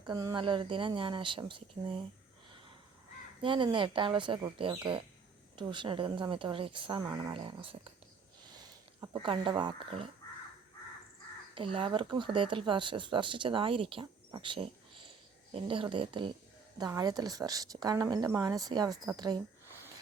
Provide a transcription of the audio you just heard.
നല്ലൊരു ദിനം ഞാൻ ആശംസിക്കുന്നേ. ഞാൻ ഇന്ന് എട്ടാം ക്ലാസ്സിലെ കുട്ടികൾക്ക് ട്യൂഷൻ എടുക്കുന്ന സമയത്ത് അവരുടെ എക്സാമാണ് മലയാളം സെക്കൻഡ്. അപ്പോൾ കണ്ട വാക്കുകൾ എല്ലാവർക്കും ഹൃദയത്തിൽ സ്പർശിച്ചതായിരിക്കാം. പക്ഷേ എന്റെ ഹൃദയത്തിൽ ആഴത്തിൽ സ്പർശിച്ചു. കാരണം എന്റെ മാനസികാവസ്ഥ അത്രയും.